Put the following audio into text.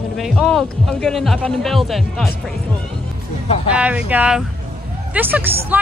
Gonna be. Oh, are we going in that abandoned building? That's pretty cool. There we go. This looks like.